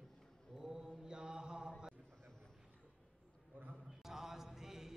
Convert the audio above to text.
ओम याः और हम शास्त्रे।